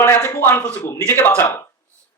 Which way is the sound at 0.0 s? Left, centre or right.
Left.